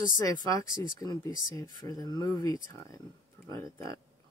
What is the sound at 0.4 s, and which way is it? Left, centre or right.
Speech, centre.